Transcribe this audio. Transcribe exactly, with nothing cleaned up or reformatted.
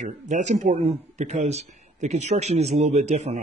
That's important because the construction is a little bit different.